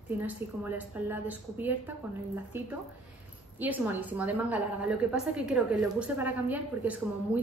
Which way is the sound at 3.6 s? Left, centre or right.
Centre.